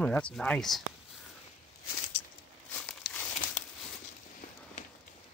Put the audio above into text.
That's nice.